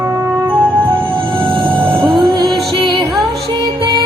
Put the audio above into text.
ফুল সে হাসিতে।